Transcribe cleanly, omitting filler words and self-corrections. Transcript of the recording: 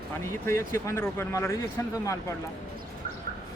आणि इथं 115 रुपयाने मला रिजेक्शनचा माल पडला.